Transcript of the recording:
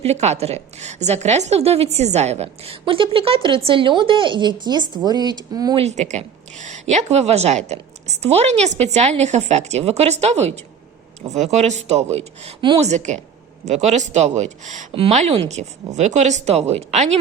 Мультиплікатори. Закресли в довідці зайве. Мультиплікатори – це люди, які створюють мультики. Як ви вважаєте, створення спеціальних ефектів використовують? Використовують. Музики? Використовують. Малюнків? Використовують.